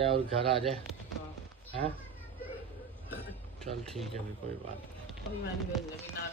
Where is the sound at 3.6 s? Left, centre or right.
Centre.